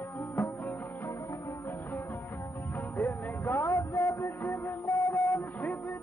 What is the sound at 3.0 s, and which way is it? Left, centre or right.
Music, left.